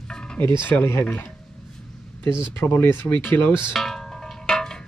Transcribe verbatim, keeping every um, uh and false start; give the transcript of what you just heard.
It is fairly heavy. This is probably three kilos.